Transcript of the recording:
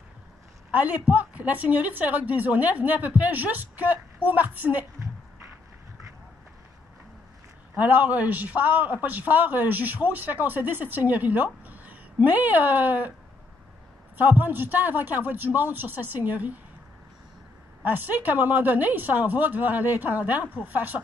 À l'époque, la seigneurie de Saint-Roch-des-Aulnaies venait à peu près jusqu'au Martinet. Alors, Giffard, pas Giffard, Juchereau, il se fait concéder cette seigneurie-là. Mais ça va prendre du temps avant qu'il envoie du monde sur sa seigneurie. Assez qu'à un moment donné, il s'en va devant l'intendant pour faire ça.